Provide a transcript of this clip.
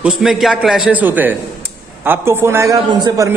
उसमें क्या क्लैशेस होते हैं? आपको फोन आएगा, आप उनसे परमिशन।